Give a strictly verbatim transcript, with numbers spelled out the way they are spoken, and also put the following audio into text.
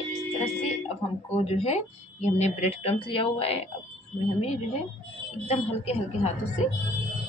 इस तरह से। अब हमको जो है ये हमने ब्रेड क्रम्स लिया हुआ है। अब हमें जो है एकदम हल्के हल्के हाथों से।